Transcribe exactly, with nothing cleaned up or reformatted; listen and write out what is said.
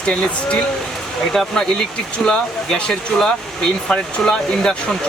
Stainless steel, এটা আপনার electric চুলা, গ্যাসের চুলা, ইনফ্রারেড চুলা, ইন্ডাকশন।